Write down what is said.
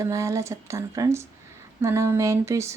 అర్థమయ్యేలా చెప్తాను ఫ్రెండ్స్. మనం మెయిన్ పీస్.